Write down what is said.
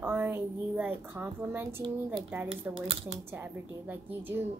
Aren't you like complimenting me? Like, that is the worst thing to ever do. Like, you do.